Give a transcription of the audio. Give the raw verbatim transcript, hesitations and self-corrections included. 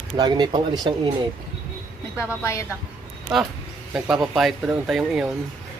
Lagi may pang-alis ng init. Nagpapapayat ako. Ah, nagpapapayat pa daw tayong iyon.